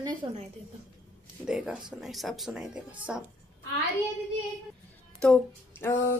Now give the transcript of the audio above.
नहीं सुनाई देता। देगा सुनाई, सब सुनाई देगा सब। आ रही है दीदी एक। तो।